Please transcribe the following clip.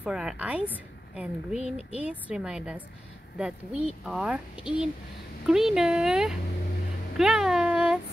For our eyes, and green is remind us that we are in greener grass.